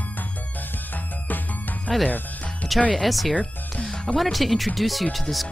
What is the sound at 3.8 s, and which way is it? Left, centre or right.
Music, centre.